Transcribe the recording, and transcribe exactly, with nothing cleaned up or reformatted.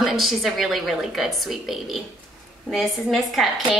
And she's a really, really good, sweet baby. This is Miss Cupcake.